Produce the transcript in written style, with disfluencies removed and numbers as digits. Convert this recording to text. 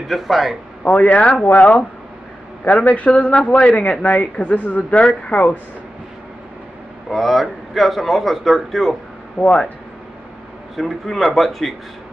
Just fine. Oh yeah? Well, got to make sure there's enough lighting at night, because this is a dark house. Well, I got something else that's dark too. What? It's in between my butt cheeks.